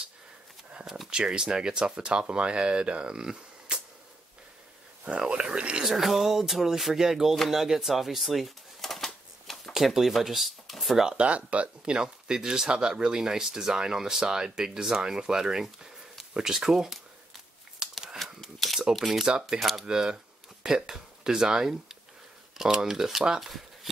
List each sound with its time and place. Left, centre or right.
1.1 s speech: centre
5.0 s speech: right
5.9 s speech: centre
7.3 s a sound: centre
9.7 s speech: centre
11.1 s speech: right; by 15.6 s centre
15.6 s a sound: centre
16.3 s speech: centre
17.8 s a sound: centre
18.2 s a sound: centre
18.9 s speech: centre
19.2 s speech: centre
23.4 s shuffling cards: centre